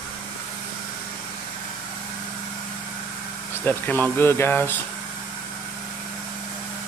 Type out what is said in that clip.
Steps came out good, guys.